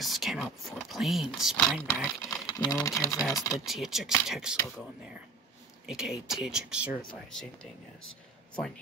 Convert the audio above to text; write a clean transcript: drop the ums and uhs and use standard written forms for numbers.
This came out before planes, spine back, and the own careful has the THX text logo in there. AKA THX certified, same thing as Finding.